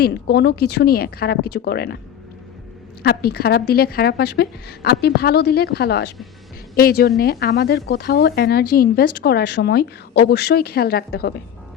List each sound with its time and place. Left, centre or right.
0.0 s speech: left
3.0 s speech: left